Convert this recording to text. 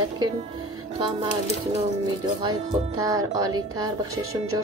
کن تا ما بتونم ویدیوهای خوبتر، عالیتر بخشی شم جور.